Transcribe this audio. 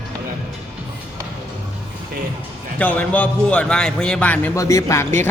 เจ้าเป็นบ่พูดว่าให้พยาบาลเป็นบ่บีปากบี